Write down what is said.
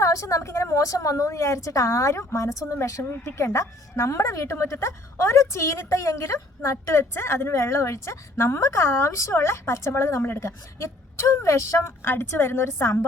പ്രാവശ്യം നമുക്കിങ്ങനെ മോശം വന്നു എന്ന് വിചാരിച്ചിട്ട് ആരും മനസ്സൊന്നും വിഷമിപ്പിക്കണ്ട. നമ്മുടെ വീട്ടുമുറ്റത്ത് ഒരു ചീനിത്തൈയെങ്കിലും നട്ടുവെച്ച് അതിന് വെള്ളം ഒഴിച്ച് നമുക്ക് ആവശ്യമുള്ള പച്ചമുളക് നമ്മളെടുക്കുക. ഏറ്റവും വിഷം അടിച്ചു വരുന്ന ഒരു സംഭവം.